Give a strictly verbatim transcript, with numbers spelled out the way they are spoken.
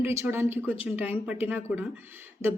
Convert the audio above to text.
Reach అవ్వడానికి కొంచెం time పట్టినా కూడా ద.